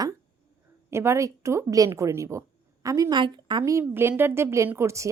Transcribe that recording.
এবার একটু ব্লেন্ড করে নিব। আমি ব্লেন্ডার দিয়ে ব্লেন্ড করছি।